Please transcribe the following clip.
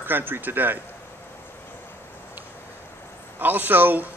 Country today. Also,